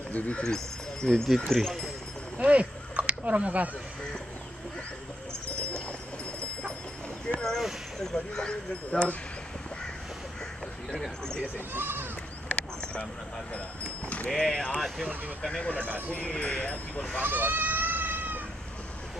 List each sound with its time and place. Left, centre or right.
0.1 s speech: centre
1.1 s speech: centre
2.3 s speech: right
7.3 s speech: centre
11.7 s speech: right
12.5 s clip-clop: left
13.8 s clip-clop: left
14.3 s speech: centre
15.9 s speech: left
17.2 s goat: right